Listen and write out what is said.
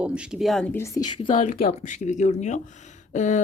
Olmuş gibi, yani birisi işgüzarlık yapmış gibi görünüyor.